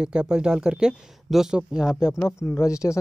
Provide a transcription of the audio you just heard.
Captcha डाल करके दोस्तों यहाँ पे अपना रजिस्ट्रेशन।